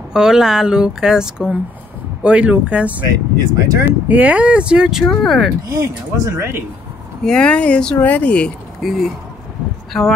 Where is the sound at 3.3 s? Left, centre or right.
Right.